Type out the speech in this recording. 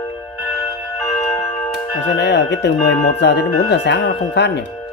Sao nãy ở cái từ 11 giờ cho đến 4 giờ sáng nó không phát nhỉ?